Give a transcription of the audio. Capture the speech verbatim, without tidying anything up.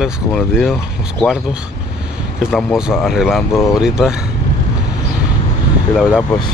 Como les digo, los cuartos que estamos arreglando ahorita. Y la verdad, pues.